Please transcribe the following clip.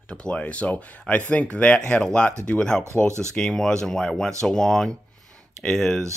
to play. So I think that had a lot to do with how close this game was and why it went so long, is